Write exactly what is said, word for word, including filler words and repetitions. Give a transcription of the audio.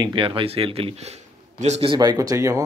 Pair भाई cell के लिए, जिस किसी भाई को चाहिए हो।